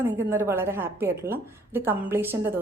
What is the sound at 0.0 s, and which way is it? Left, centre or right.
A woman's voice, centre.